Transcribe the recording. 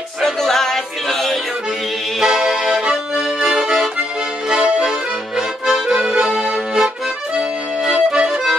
Согласие любви.